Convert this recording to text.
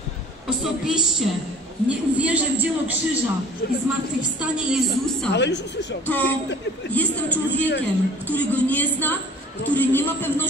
Osobiście nie uwierzę w dzieło krzyża i zmartwychwstanie Jezusa, to jestem człowiekiem, który go nie zna, który nie ma pewności.